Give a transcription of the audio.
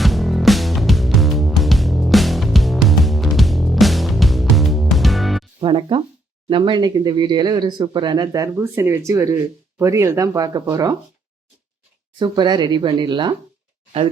வணக்கம். நம்ம இன்னைக்கு இந்த வீடியோவில் ஒரு சூப்பரான தர்பூசணி வச்சு ஒரு பொரியல் தான் பார்க்க போகிறோம். சூப்பராக ரெடி பண்ணிடலாம்.